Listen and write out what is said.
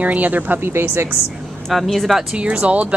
Or any other puppy basics. He is about 2 years old, but